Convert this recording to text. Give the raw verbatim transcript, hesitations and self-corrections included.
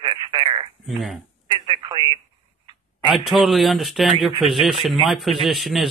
If they're Yeah. physically I totally understand your position. My position is.